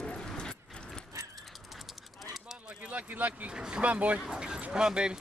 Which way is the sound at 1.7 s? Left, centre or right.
Centre.